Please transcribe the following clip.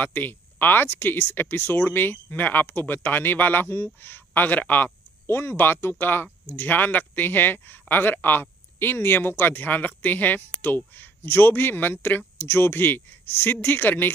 बातें आज के इस एपिसोड में मैं आपको बताने वाला हूं। अगर आप उन बातों का ध्यान रखते हैं, अगर आप इन नियमों का ध्यान रखते हैं, तो जो भी मंत्र, जो भी सिद्धि करने।